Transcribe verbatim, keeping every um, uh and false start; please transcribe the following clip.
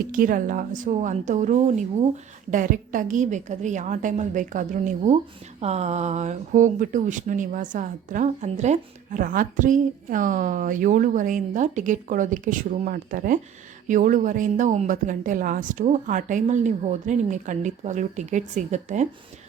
ಸಿಕ್ಕಿರಲ್ಲ. So ಅಂಥವರು ನೀವು ಡೈರೆಕ್ಟಾಗಿ ಬೇಕಾದರೆ ಯಾವ ಟೈಮಲ್ಲಿ ಬೇಕಾದರೂ ನೀವು ಹೋಗಿಬಿಟ್ಟು ವಿಷ್ಣು ನಿವಾಸ ಹತ್ರ, ಅಂದರೆ ರಾತ್ರಿ ಏಳುವರೆಯಿಂದ ಟಿಕೆಟ್ ಕೊಡೋದಕ್ಕೆ ಶುರು ಮಾಡ್ತಾರೆ. ಏಳುವರೆಯಿಂದ ಒಂಬತ್ತು ಗಂಟೆ ಲಾಸ್ಟು. ಆ ಟೈಮಲ್ಲಿ ನೀವು ಹೋದರೆ ನಿಮಗೆ ಖಂಡಿತವಾಗ್ಲೂ ಟಿಕೆಟ್ ಸಿಗುತ್ತೆ.